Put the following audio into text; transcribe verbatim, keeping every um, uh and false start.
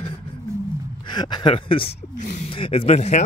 I was, it's been happening.